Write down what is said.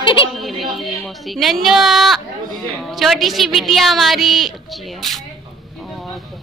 नन्नू छोटी सी बिटिया हमारी। बच्ची है और।